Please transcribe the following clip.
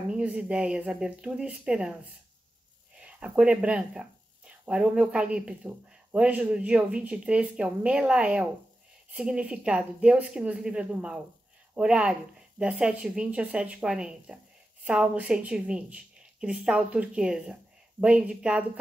Caminhos, ideias, abertura e esperança. A cor é branca. O aroma é eucalipto. O anjo do dia é o 23, que é o Melael. Significado: Deus que nos livra do mal. Horário: das 7h20 às 7h40. Salmo 120. Cristal turquesa. Banho indicado.